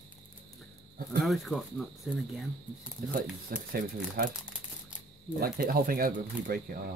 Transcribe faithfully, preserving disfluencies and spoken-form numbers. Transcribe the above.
I know it's got nuts in again. It's, It's like, it's like the same as we just had. Yeah. I like take the whole thing out before you break it. Oh.